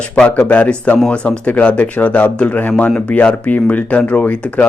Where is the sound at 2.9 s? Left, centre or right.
Left.